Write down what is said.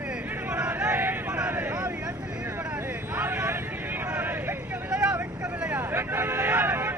ஈடுபடாதே, ஈடுபடாதே. காவி அரசியல் ஈடுபடாதே. வெட்கமில்லையா, வெட்கமில்லையா?